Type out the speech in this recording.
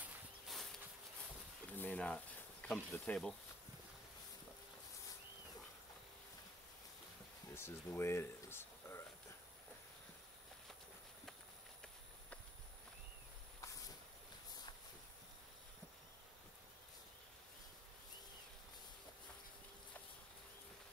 It may not come to the table, but this is the way it is. All right.